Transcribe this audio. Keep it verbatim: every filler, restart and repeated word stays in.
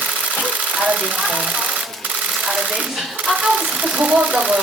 I don't think so. I don't think so. 아까부터 자꾸 저거 한다고요.